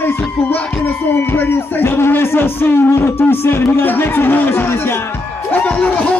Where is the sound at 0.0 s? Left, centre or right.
Left.